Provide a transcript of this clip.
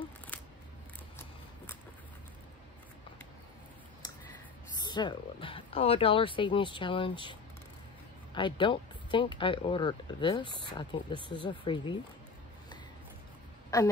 So, oh, a dollar savings challenge. I don't think I ordered this. I think this is a freebie.